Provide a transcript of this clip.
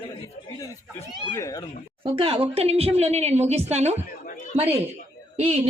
ఒక్క నిమిషంలోనే నేను ముగిస్తాను. మరి ఈ